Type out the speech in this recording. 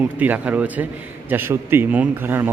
মূর্তি রাখা রয়েছে, যা সত্যি মন কাড়ার।